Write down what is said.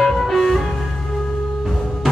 (no speech)